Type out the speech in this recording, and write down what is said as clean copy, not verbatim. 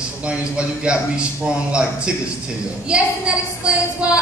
Explains why you got me sprung like Tigger's tail. Yes, and that explains why